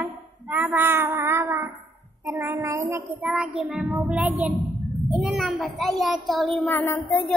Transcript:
Baba, dan lain-lainnya. Kita lagi main Mobile Legend. Ini nambah saya Cowok 567.